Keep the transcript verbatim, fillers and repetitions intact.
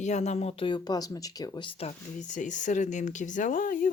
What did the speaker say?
Я намотую пасмочки ось так, дивіться, із серединки взяла і.